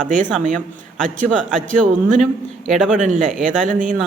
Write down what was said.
അതേസമയം അച്ചു ഒന്നിനും ഇടപെടുന്നില്ല. ഏതായാലും നീ